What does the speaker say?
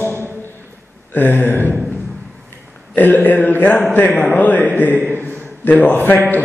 El gran tema, ¿no?, de los afectos.